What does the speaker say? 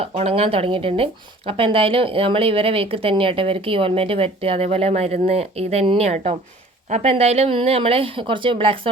ഉണങ്ങാൻ തുടങ്ങിയിട്ടുണ്ട്. അപ്പോൾ എന്തായാലും നമ്മൾ ഇവരെ വേക്ക് തന്നെയാട്ടോ, ഇവർക്ക് ഈ ഓയിൻമെൻറ്റ് പറ്റുക, അതേപോലെ മരുന്ന് ഇതന്നെയാട്ടോ. അപ്പോൾ എന്തായാലും ഇന്ന് നമ്മൾ കുറച്ച് ബ്ലാക്ക്.